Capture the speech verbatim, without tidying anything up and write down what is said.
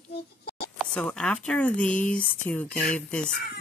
So after these two gave this